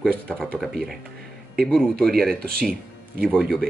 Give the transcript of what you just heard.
Questo ti ha fatto capire. E Boruto gli ha detto sì, gli voglio bene.